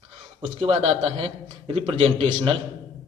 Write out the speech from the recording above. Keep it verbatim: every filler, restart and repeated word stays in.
उसके बाद आता है रिप्रेजेंटेशनल।